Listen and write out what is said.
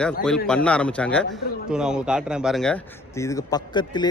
கோயில் பண்ண ஆரம்பித்தாங்க. ஸோ நான் உங்களுக்கு காட்டுறேன் பாருங்கள். இதுக்கு பக்கத்துலேயே.